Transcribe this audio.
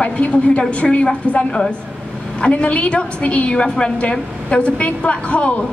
By people who don't truly represent us. And in the lead up to the EU referendum, there was a big black hole.